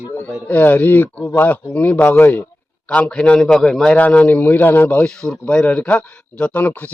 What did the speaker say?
Ri kubai hukni bagwi, kam khainani bagwi, mai ranani, mui ranani bagwi sur kubai rwkha, jotono khusi.